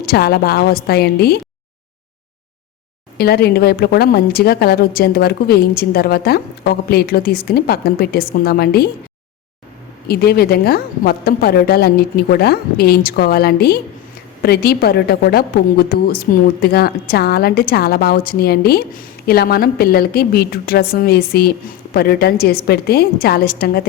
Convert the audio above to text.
చాలా బాగా వస్తాయండి. ఇలా రెండు వైపులు కూడా మంచిగా కలర్ వచ్చేంత వరకు వేయించిన తర్వాత ఒక ప్లేట్లో తీసుకుని పక్కన పెట్టేసుకుందామండి. ఇదే విధంగా మొత్తం పరోటాలన్నింటినీ కూడా వేయించుకోవాలండి. ప్రతి పరోటా కూడా పొంగుతూ స్మూత్గా చాలా అంటే చాలా బాగా వచ్చినాయండి. ఇలా మనం పిల్లలకి బీట్రూట్ రసం వేసి పరోటాలు చేసి పెడితే చాలా ఇష్టంగా.